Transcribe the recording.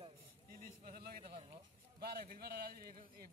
ইলিশ মাছের লাগাতে পারবো 12 কিলো।